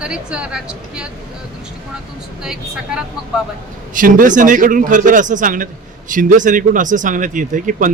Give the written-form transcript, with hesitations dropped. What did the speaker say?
तरीच राजकीय दृष्टिकोनातून सुद्धा एक सकारात्मक बाब आहे. शिंदे सेनेकडून खरं तर असं सांगण्यात येतं की.